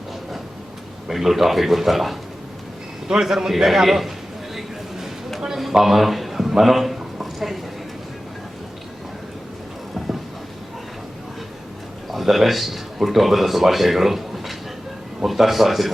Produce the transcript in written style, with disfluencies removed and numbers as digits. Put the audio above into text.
Bengaluru traffic ಗೊತ್ತಲ್ಲ. ಹೀಗಾಗಿ ಬಾ Manu, Manu. All the best. ಹುಟ್ಟುಹಬ್ಬದ ಶುಭಾಶಯಗಳು. ಮುತ್ತರ್ಸ ಚಿತ್ರ.